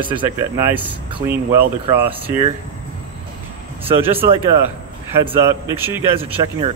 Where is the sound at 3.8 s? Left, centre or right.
Centre.